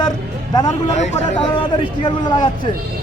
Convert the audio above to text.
ব্যানারগুলোর উপরে তারা তাদের স্টিকারগুলো লাগাচ্ছে।